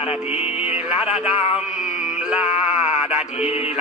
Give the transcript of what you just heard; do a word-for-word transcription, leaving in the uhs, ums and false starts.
Da dee la da dum, la da dee.